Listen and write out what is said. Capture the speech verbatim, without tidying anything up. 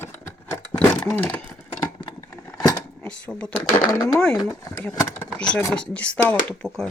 Ой. Особо такого немає, ну я вже дістала, то покажу.